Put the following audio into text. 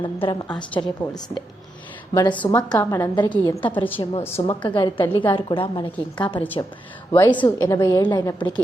మనందరం ఆశ్చర్యపోవలసిందే. మన సుమక్క మనందరికీ ఎంత పరిచయమో సుమక్క గారి తల్లిగారు కూడా మనకి ఇంకా పరిచయం. వయసు 80 ఏళ్ళు అయినప్పటికీ.